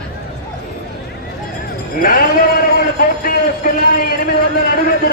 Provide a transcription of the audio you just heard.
నాలుగవ రౌండ్ పూర్తి చేసుకున్న 800 అడుగుల.